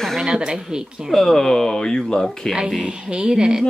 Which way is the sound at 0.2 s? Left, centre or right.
Centre.